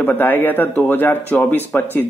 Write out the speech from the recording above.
बताया गया था 2024-25।